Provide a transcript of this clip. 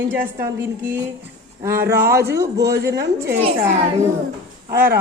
ఏం చేస్తాం దీనికి? రాజు భోజనం చేశాడు. అలా.